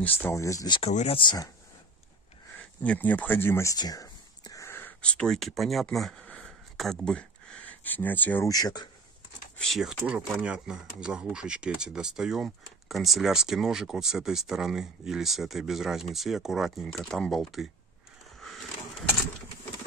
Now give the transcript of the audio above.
Не стал я здесь ковыряться. Нет необходимости. Стойки понятно. Как бы снятие ручек всех тоже понятно. Заглушечки эти достаем. Канцелярский ножик вот с этой стороны или с этой, без разницы. И аккуратненько там болты.